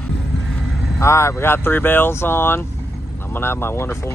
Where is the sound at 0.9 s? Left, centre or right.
Centre.